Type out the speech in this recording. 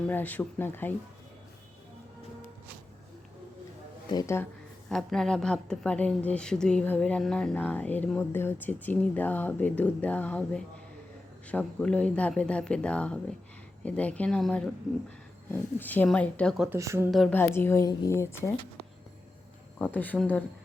আমরা শুকনা খাই। তো এটা আপনারা ভাবতে পারেন যে শুধু এইভাবে রান্না না, এর মধ্যে হচ্ছে চিনি দেওয়া হবে, দুধ দেওয়া হবে, সবগুলোই ধাপে ধাপে দেওয়া হবে। এ দেখেন আমার সেমাইটা কত সুন্দর ভাজি হয়ে গিয়েছে, কত সুন্দর।